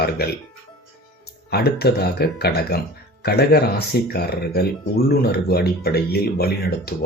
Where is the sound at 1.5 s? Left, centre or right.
Left.